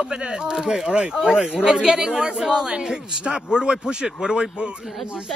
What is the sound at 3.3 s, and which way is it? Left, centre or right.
Speech, right.